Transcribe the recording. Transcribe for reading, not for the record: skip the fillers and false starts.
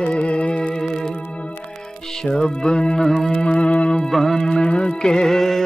शबनम बन के।